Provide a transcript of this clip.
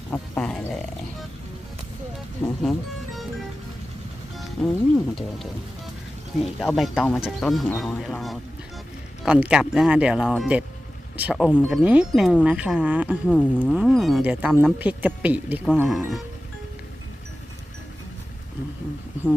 เอาไปเลย อือฮึ เดี๋ยวดู นี่ก็เอาใบตองมาจากต้นของเราเดี๋ยวเรา ก่อนกลับนะคะ เดี๋ยวเราเด็ด ชะอมกันนิดนึงนะคะอื้อหือเดี๋ยวตำน้ำพริกกะปิดีกว่า อื้อหื